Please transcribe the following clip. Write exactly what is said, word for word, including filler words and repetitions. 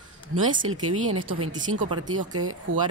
No es el que vi en estos veinticinco partidos que jugaron.